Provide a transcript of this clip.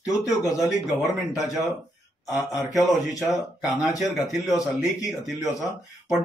त्यो त्यो गजाली गव्हर्मेंटाच्या आर्किओलॉजीच्या कानाचेर घातिल्ल्यो आसा, लेखी घातिल्ल्यो आसा, पण.